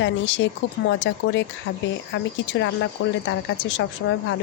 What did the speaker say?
জানি সে খুব মজা করে খাবে। আমি কিছু রান্না করলে তার কাছে সবসময় ভালো।